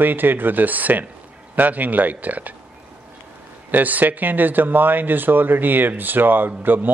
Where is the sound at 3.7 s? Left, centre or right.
Right.